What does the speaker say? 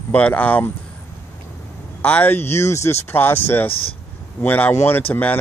But I used this process when I wanted to manifest.